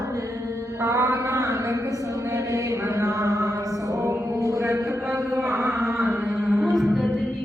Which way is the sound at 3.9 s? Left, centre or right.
Right.